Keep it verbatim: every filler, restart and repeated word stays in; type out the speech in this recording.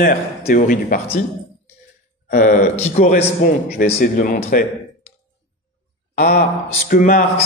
Théorie du parti, euh, qui correspond, je vais essayer de le montrer, à ce que Marx